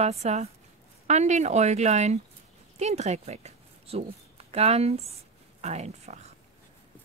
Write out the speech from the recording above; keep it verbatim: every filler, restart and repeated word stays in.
Wasser an den Äuglein den Dreck weg. So, ganz einfach.